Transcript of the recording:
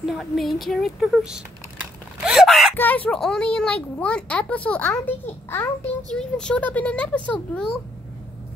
Not main characters. Guys, we're only in like one episode. I don't think you even showed up in an episode, Blue.